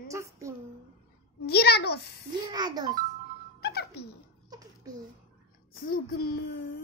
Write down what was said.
Chespin. Gyarados. Gyarados. Caterpie. Caterpie. Slugma.